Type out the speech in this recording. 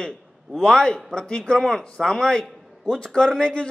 वाय, प्रतिक्रमण, सामायिक कुछ करने की।